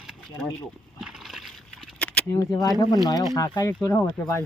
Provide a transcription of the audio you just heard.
ยังมีลูก นี่มันสิว่าถ้ามันหน่อยเอาขาไก่ตัวนั้นมันสิว่า